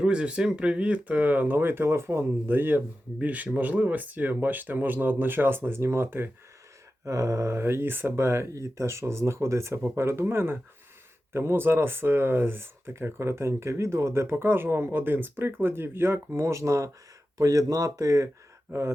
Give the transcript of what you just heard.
Друзі, всім привіт! Новий телефон дає більші можливості. Бачите, можна одночасно знімати і себе, і те, що знаходиться попереду мене. Тому зараз таке коротеньке відео, де покажу вам один з прикладів, як можна поєднати.